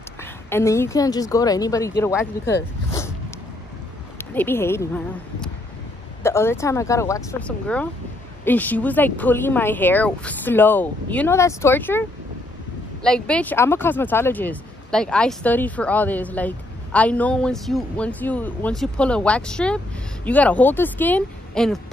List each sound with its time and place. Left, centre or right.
0.2 s speech: centre
2.9 s dog: centre
4.2 s speech: centre